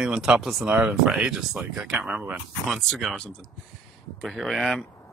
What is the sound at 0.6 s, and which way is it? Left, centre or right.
Speech, centre.